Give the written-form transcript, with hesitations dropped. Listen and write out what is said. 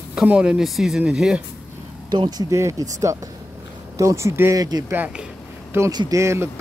Come on in this season in here. Don't you dare get stuck. Don't you dare get back. Don't you dare look